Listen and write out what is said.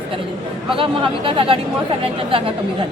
करायचे. बघा, महाविकास आघाडीमुळे सगळ्यांच्या जागा कमी झाल्या.